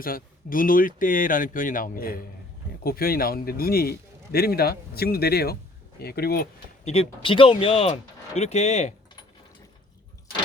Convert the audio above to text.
그래서 눈 올 때라는 표현이 나옵니다. 예. 그 표현이 나오는데 눈이 내립니다. 지금도 내려요. 예, 그리고 이게 비가 오면 이렇게.